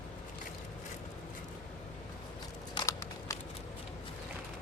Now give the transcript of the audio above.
(no speech)